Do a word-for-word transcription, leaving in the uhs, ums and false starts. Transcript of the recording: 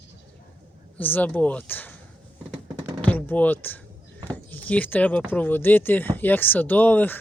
Забот, турбот, яких треба проводити як садових.